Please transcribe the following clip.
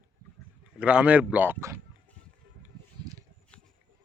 গ্রামের ব্লক।